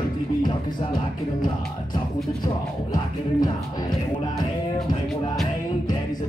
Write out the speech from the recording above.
DBR 'cause I like it a lot. Talk with the draw, like it or not. Ain't what I am, ain't what I ain't. Daddy's a